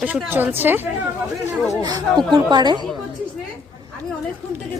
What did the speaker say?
Shoot চলছে পুকুর পাড়ে।